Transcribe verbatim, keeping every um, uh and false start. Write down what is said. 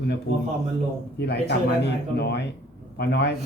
อุณหภูมิ คอมมันลง ที่ไหลกลับมานี่น้อย พอน้อย